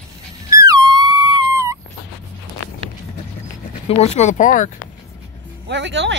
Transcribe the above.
Who wants to go to the park? Where are we going?